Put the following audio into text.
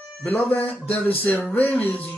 Beloved, there is a rain.